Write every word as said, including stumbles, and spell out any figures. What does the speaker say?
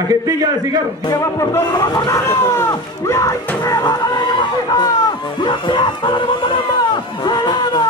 Cajetilla de cigarro. Que va por todo, va por nada. Y ahí se va la leña maciza. Y empieza la remontada. Se eleva.